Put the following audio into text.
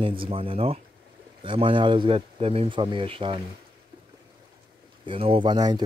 Man, you know. Them man always get them information, you know, over 90.